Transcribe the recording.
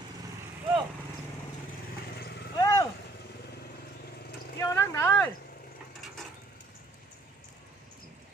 โอ้ โอ้ เกี่ยวทางไหน